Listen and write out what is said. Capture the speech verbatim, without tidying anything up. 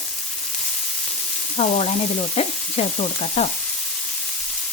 സവോളേനെ ഇതിലോട്ട് ചേർത്ത് കൊടുക്കാം കേട്ടോ.